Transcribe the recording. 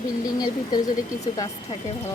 Building এর ভিতরে যদি কিছু গাছ থাকে ভালো।